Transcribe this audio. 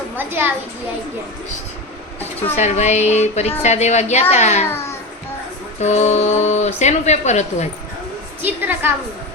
મજા આવી ગઈ આજે. કુશાલભાઈ પરીક્ષા દેવા ગયા હતા, તો શેનું પેપર હતું આજ? ચિત્રકામ.